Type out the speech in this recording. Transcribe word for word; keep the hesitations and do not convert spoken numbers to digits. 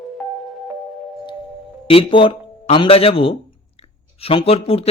এরপর আমরা যাব শঙ্করপুর।